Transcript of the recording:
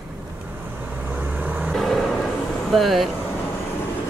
But.